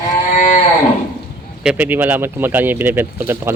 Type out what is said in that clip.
Kaya pwede malaman kung magkano yung binibenta ito ganito.